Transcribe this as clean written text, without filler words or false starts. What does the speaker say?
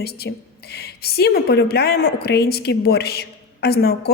Всі ми полюбляємо український борщ, а з наукової